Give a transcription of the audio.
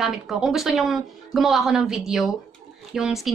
Gamit ko. Kung gusto nyong gumawa ako ng video, yung skin